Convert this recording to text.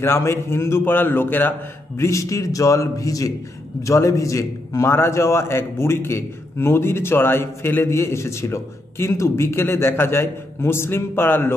গ্রামের হিন্দু পাড়ার লোকেরা বৃষ্টির জলে ভিজে মারা যাওয়া এক বুড়িকে নদীর চড়ায় ফেলে দিয়ে এসেছিল। কিন্তু বিকেলে দেখা যায় মুসলিম পাড়ার।